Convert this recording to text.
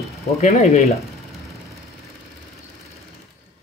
ఓకేనా? ఇగో ఇలా.